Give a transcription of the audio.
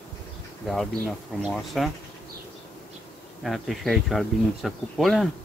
De albină frumoasă. Iată și aici albinuță cu polen.